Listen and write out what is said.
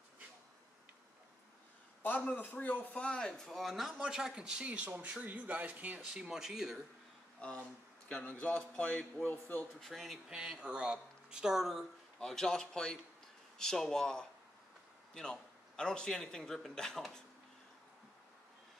Bottom of the 305, not much I can see, so I'm sure you guys can't see much either. Got an exhaust pipe, oil filter, tranny pan, or starter, exhaust pipe. So, you know, I don't see anything dripping down.